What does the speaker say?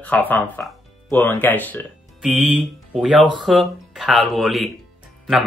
好方法。我们开始。第一，不要喝卡路里。那么。